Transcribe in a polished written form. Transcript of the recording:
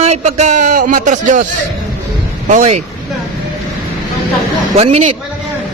Ay, pagka umatras, Diyos. Okay. 1 minute.